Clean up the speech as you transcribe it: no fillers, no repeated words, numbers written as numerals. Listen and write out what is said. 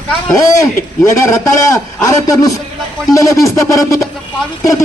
ए येड्या रताळ्या, अरे तर नुसतं पडलेलं दिसतं, परंतु त्याचं पावित्र्य.